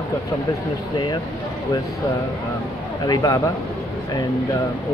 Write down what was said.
Got some business there with Alibaba and.